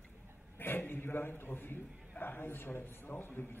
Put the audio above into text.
Et du Bahreïn Trophy, pareil sur la distance, 2000.